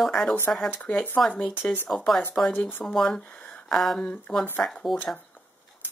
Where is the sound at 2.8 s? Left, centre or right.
Centre.